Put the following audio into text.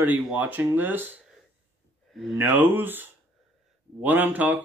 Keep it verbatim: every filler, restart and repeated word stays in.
Everybody watching this knows what I'm talking.